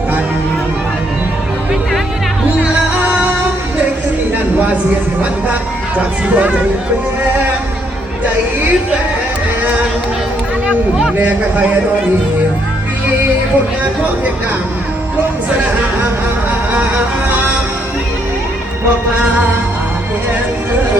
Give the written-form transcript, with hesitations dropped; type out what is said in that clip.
กัน ลำในคืนนี้นั้นว่าเสียสิวันพักจากสิว่าใจแฟน ใจแฟน แน่ก็ใครรอดี มีผลงานของเพียงดังลงสนาม บอกมา แค่